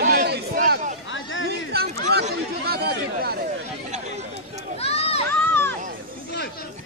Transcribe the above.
Nu intra în poartă niciodată la centrare.